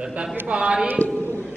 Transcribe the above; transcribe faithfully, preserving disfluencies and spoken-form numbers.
Lift up your body.